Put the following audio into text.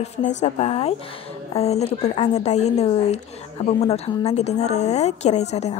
फिननाय जाबाय। लोगोफोर, आङो दायो नै आब'मोननाव थांनो नागिरदों आरो खेराइ जादों।